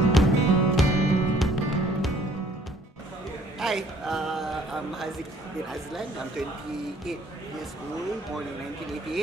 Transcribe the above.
Hi, I'm Haziq bin Azlan. I'm 28 years old, born in 1988.